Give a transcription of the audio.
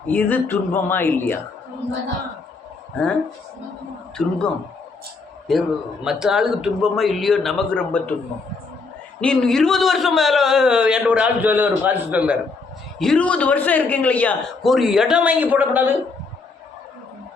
இது துன்பமா இல்லையா? ஆ? துன்பம். மற்ற ஆளுக்கு துன்பமா இல்லையோ, நமக்கு ரொம்ப துன்பம். நீ 20 வருஷம் மேலே என்ற ஒரு ஆள் சொல்ல, ஒரு பாஸ்டர் சொல்றாரு, 20 வருஷம் இருக்கீங்களே ஐயா, ஒரு இடம் வாங்கி போடக்கூடாது.